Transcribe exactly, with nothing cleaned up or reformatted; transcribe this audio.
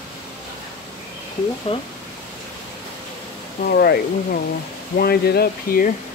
Cool, huh? All right, we're gonna wind it up here.